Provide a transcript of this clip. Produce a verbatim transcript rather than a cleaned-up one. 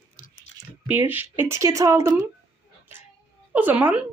Bir etiket aldım. O zaman.